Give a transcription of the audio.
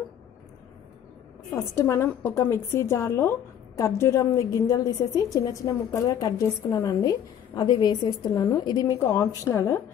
First మనం ఒక mixie జార్లో ఖర్జూరం గింజలు తీసేసి చిన్న చిన్న ముక్కలుగా కట్ చేసుకున్నానండి, అది వేసేస్తున్నాను. ఇది మీకు ఆప్షనల్.